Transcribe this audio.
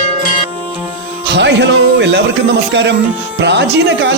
Hi, hello, എല്ലാവർക്കും നമസ്കാരം. പ്രാചീന കാല